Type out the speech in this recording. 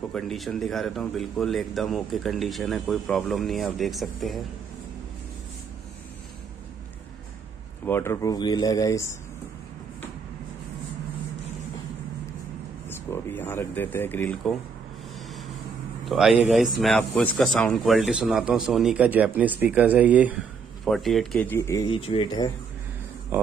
को कंडीशन दिखा देता हूँ, बिल्कुल एकदम ओके कंडीशन है, कोई प्रॉब्लम नहीं है, आप देख सकते हैं। वाटरप्रूफ ग्रिल है गाइस। इसको अभी यहाँ रख देते हैं ग्रिल को। तो आइए गाइस मैं आपको इसका साउंड क्वालिटी सुनाता हूँ। सोनी का जैपनीज स्पीकर्स है ये, 48 kg each wait है।